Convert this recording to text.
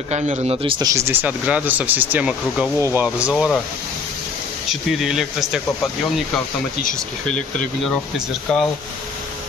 Камеры на 360 градусов, система кругового обзора, 4 электростеклоподъемника автоматических, электрорегулировка зеркал.